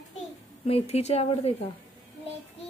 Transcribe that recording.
मेथीची आवडते का? मेथी.